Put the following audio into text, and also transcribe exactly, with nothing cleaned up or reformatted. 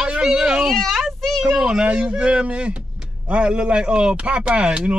I see you. Yeah, I see you. Come on now, you feel me? I look like uh Popeye, you know.